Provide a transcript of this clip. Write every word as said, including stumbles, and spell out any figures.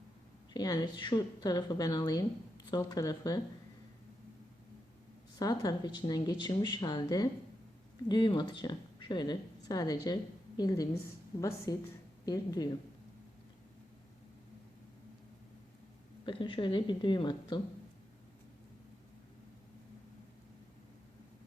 Yani şu tarafı ben alayım. Sol tarafı sağ taraf içinden geçirmiş halde bir düğüm atacağım. Şöyle sadece bildiğimiz basit bir düğüm. Bakın şöyle bir düğüm attım.